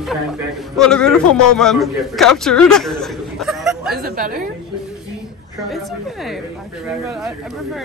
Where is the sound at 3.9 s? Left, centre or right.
Right.